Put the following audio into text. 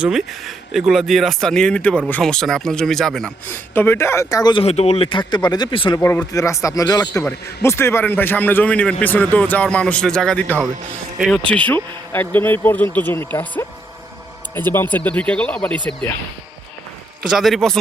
জমি, এগুলা দিয়ে রাস্তা নিয়ে নিতে পারবো, সমস্যা নেই, আপনার জমি যাবে না। তবে এটা কাগজে হয়তো উল্লেখ থাকতে পারে যে পিছনে পরবর্তীতে রাস্তা আপনার যাওয়া লাগতে পারে। বুঝতেই পারেন ভাই, সামনে জমি নেবেন, পিছনে তো যাওয়ার মানুষের জায়গা দিতে হবে। এই হচ্ছে ইস্যু। একদম এই পর্যন্ত জমিটা আছে। এই যে বাম সাইডটা ঢুকে গেল, আবার এই সাইড দেওয়া। তো যাদেরই পছন্দ।